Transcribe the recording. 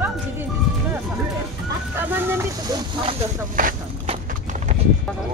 까만 냄비도.